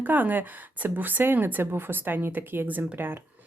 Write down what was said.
Але це був сейл, і це був останній такий екземпляр.